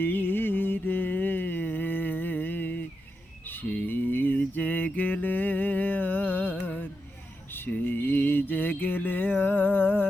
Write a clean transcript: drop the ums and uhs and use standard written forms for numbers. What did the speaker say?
রে, সেই যে গেলে আর, সেই যে গেলে আর।